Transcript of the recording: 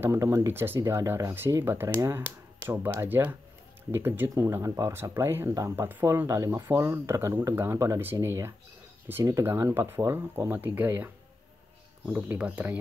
Teman-teman dicas tidak ada reaksi, baterainya coba aja dikejut menggunakan power supply, entah 4 volt, entah 5 volt, tergantung tegangan pada di sini ya. Di sini tegangan 4 volt, 3 ya untuk di baterainya.